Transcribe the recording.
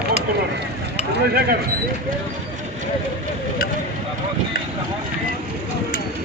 కోరుతున్నాను. చంద్రశేఖర్.